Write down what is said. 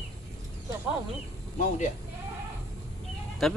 Mau dia. Tapi.